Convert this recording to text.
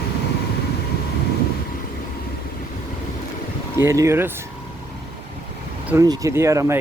Geliyoruz. Turuncu kediyi aramaya.